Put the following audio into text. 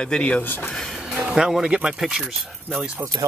Videos. Now I'm going to get my pictures. Mellie's supposed to help.